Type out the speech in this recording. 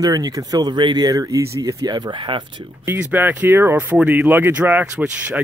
And you can fill the radiator easy if you ever have to. These back here are for the luggage racks, which I